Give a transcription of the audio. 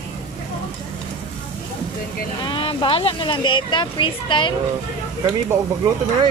Ah, bahala na lang data freestyle. Kami ba og magluto na.